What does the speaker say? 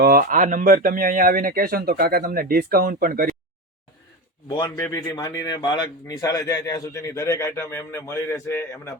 તો આ નંબર તમે અહીંયા આવીને કહેશો ને તો કાકા તમને ડિસ્કાઉન્ટ પણ કરી. બોર્ન બેબી થી માંડીને બાળક નિશાળે જાય ત્યાં સુધીની દરેક આઈટમ એમને મળી રહેશે. એમના.